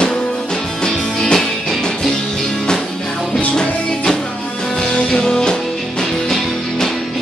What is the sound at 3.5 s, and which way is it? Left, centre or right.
Music, centre.